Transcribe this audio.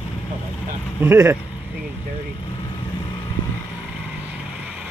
Oh my god. Thing is dirty.